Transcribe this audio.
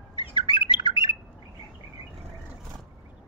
(no speech)